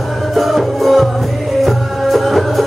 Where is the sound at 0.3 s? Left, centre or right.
Centre.